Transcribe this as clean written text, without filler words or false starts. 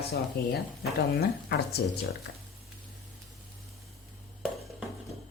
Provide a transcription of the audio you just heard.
Of ചെയ്യുക. എന്നിട്ടൊന്ന് അടച്ച് വെച്ച് കൊടുക്കുക.